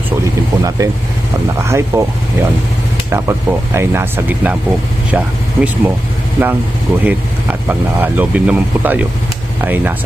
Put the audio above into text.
So ulitin po natin, pag naka-high po, yon, dapat po ay nasa gitna po siya mismo ng guhit. At pag naka-low beam naman po tayo, ay nasa